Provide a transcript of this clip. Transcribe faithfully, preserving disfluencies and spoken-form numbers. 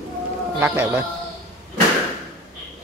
Lắc đều lên.